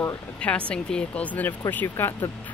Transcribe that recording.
Passing vehicles. And then of course you've got the